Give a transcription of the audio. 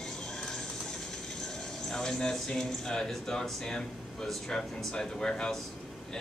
Now in that scene, his dog Sam was trapped inside the warehouse.